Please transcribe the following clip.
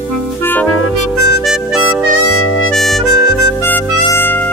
(no speech)